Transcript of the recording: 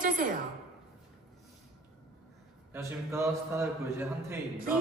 주세요. 안녕하십니까, 스타다이브 보이즈 한태희입니다.